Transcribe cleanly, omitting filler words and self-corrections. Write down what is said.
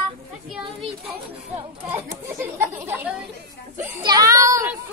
Perché ho visto. Ciao!